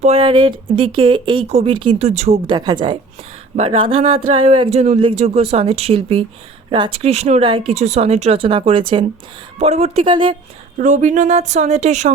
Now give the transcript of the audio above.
পয়ারের দিকে এই কবির কিন্তু ঝোঁক দেখা যায়। বা রাধানাথ রায়ও একজন উল্লেখযোগ্য সনেট শিল্পী। রাজকৃষ্ণ রায় কিছু সনেট রচনা করেছেন। পরবর্তীকালে রবীন্দ্রনাথ সনেটের।